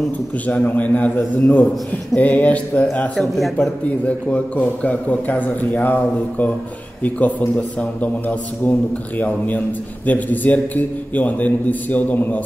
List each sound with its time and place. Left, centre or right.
0.5 s a man's voice: left
3.2 s a man's voice: centre
4.0 s a man's voice: left
10.0 s a man's voice: left